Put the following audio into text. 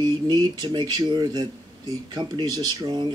We need to make sure that the companies are strong.